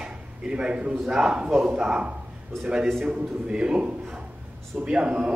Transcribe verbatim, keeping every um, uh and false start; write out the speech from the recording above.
Ele vai cruzar, voltar. Você vai descer o cotovelo, subir a mão.